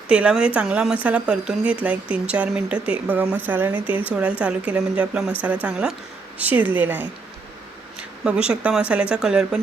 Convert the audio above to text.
तेलामध्ये चांगला मसाला परतून घेतला एक 3-4 मिनटं. ते बघा, मसाल्याने तेल सोडायला चालू केलं म्हणजे आपला मसाला चांगला शिजलेला आहे. बघू शकता, मसाल्याचा कलर पण.